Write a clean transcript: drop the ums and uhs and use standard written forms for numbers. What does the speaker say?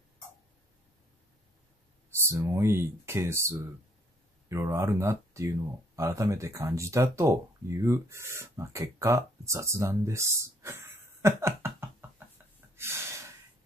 すごいケース、いろいろあるなっていうのを改めて感じたという、まあ、結果、雑談です。